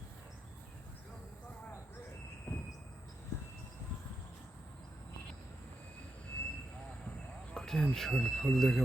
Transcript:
কঠিন ফুল দেখে।